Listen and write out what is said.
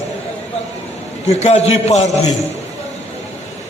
Bhikaji Pardhi.